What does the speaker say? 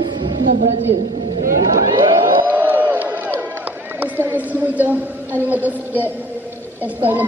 No Brasil. Estamos muito animados que estou no.